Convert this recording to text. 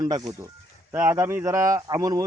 কত। তাই আগামী যারা আমন।